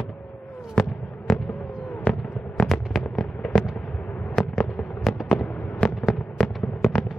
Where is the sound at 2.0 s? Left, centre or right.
Left.